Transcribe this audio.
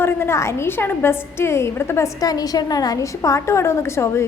പറയുന്നുണ്ട് അനീഷാണ് ബെസ്റ്റ്, ഇവിടുത്തെ ബെസ്റ്റ് അനീഷേട്ടനാണ്, അനീഷ് പാട്ട് പാടുമെന്നൊക്കെ ശോഭ.